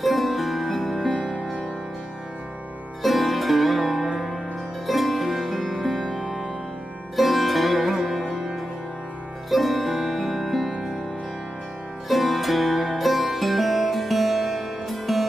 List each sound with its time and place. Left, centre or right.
0.0 s music: centre
1.3 s music: left
3.0 s music: centre
5.9 s music: centre
7.2 s music: centre
9.5 s music: centre
12.1 s music: centre